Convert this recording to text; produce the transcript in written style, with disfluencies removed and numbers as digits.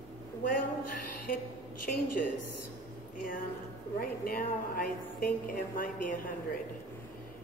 Well, it changes, and right now I think it might be 100.